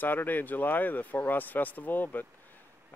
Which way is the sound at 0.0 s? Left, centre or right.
Left.